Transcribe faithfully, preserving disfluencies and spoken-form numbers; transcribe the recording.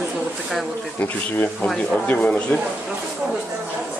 Вот такая вот. Ничего себе. А где, а где вы ее нашли?